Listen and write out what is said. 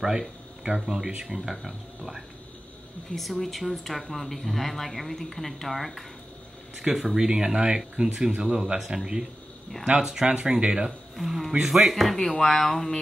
Bright, dark mode, your screen background is black. Okay, so we chose dark mode because I like everything kind of dark. It's good for reading at night. Consumes a little less energy. Yeah. Now it's transferring data. We just wait. It's gonna be a while.